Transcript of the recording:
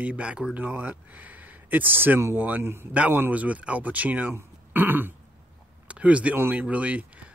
backward and all that. It's Sim 1. That one was with Al Pacino, who is the only really